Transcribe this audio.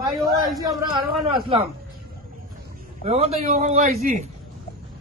ভাই, ও আইছি, আমরা আরো খানো আসলাম। ওখান থেকে ও আইছি।